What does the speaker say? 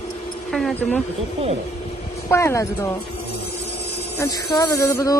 看看怎么都坏了，坏了这都。那车子这不都。